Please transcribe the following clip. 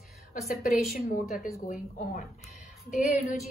A separation mode that is going on. Their energy.